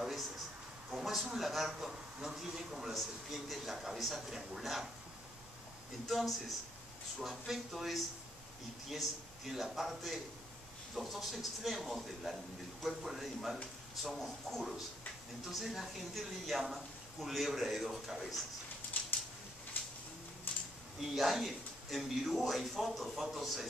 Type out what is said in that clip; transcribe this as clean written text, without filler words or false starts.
Cabezas. Como es un lagarto, no tiene como las serpientes la cabeza triangular. Entonces, su aspecto es, y tiene la parte, los dos extremos del cuerpo del animal son oscuros. Entonces la gente le llama culebra de dos cabezas. Y hay, en Virú hay fotos.